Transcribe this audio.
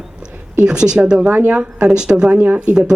Ich prześladowania, aresztowania i deportacje.